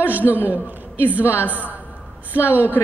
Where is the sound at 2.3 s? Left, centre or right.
Right.